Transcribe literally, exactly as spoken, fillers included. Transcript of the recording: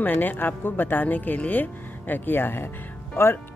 मैंने आपको बताने के लिए किया है। और।